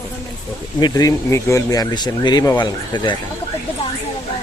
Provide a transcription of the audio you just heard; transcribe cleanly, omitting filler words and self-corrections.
Okay. మీ dream, మీ goal, మీ ambition, మీరు ఏం అవ్వాలనుకుంటున్నారు పెద్దయ్యాక? ఒక పెద్ద డాన్సర్.